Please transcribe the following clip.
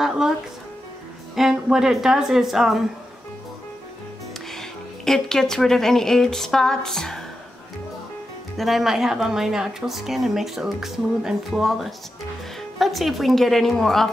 That looks. And what it does is it gets rid of any age spots that I might have on my natural skin and makes it look smooth and flawless. Let's see if we can get any more off.